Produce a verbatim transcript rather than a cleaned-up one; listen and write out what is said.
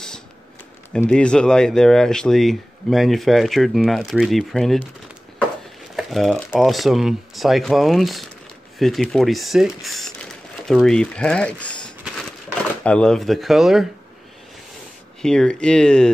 And these look like they're actually manufactured and not three D printed. Uh, awesome Cyclones, fifty forty-six, three packs. I love the color. Here is